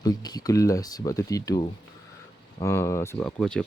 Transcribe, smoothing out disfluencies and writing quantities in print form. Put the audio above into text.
Pergi kelas sebab tertidur. Sebab aku baca.